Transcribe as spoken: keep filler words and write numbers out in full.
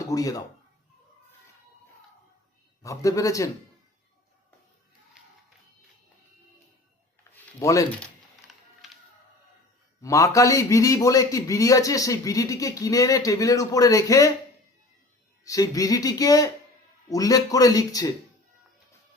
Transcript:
গুড়িয়ে দাও। ভাবতে পেরেছেন? বলেন, মা কালী বিড়ি বলে একটি বিড়ি আছে, সেই বিড়িটিকে কিনে এনে টেবিলের উপরে রেখে সেই বিড়িটিকে উল্লেখ করে লিখছে।